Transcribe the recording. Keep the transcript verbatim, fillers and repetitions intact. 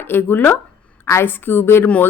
এগুলো আইস কিউবের মোল।